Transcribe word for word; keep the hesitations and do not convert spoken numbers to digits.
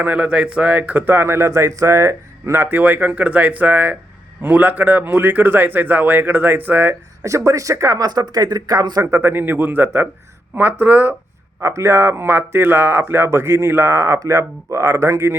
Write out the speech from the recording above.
आणायला जायचं आहे, खतं आणायला जायचं आहे, नातेवाईकांकडे जायचं आहे, मुलाकडं मुलीकडं जायचं आहे, जावयाकडं जायचं आहे, असे बरेचसे कामं असतात. काहीतरी काम सांगतात आणि निघून जातात. मात्र आपल्या मातेला, आपल्या भगिनीला, आपल्या अर्धांगिनी.